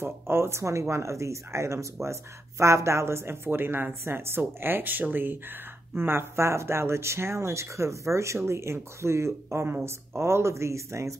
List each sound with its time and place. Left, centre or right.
0.0 s speech: right